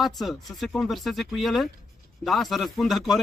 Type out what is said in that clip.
Să se converseze cu ele, da? Să răspundă corect.